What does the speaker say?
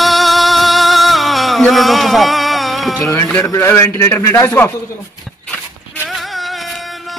ये लो डॉक्टर साहब। चलो वेंटिलेटर पे, वेंटिलेटर पे इसको। चलो।